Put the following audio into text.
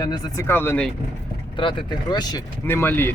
Я не зацікавлений тратити гроші немалі.